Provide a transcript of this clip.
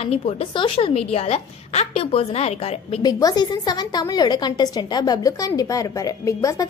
பண்ணி போட்டு சோஷியல் மீடியால ஆக்டிவ் பர்சனா இருக்காரு. Bigg Boss season 7 தமிழோட கண்டஸ்டன்டா பப்ளு கண்டிப்பா இருப்பாரு. பிக் பாஸ் பத்தி.